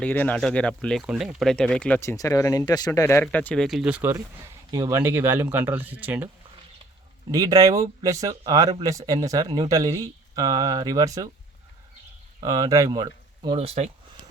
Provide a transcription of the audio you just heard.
Gear, auto gear అప్పుడు లేకుండే, ఇప్పుడైతే వెహికల్ వచ్చింది సార్. ఎవరైనా ఇంట్రెస్ట్ ఉంటే డైరెక్ట్ వచ్చి వెహికల్ చూసుకోరు. ఈ బండికి volume controls ఇచ్చేయండు. D drive plus R plus N sir. Neutral ఇది, reverse, drive mode మూడు వస్తాయి.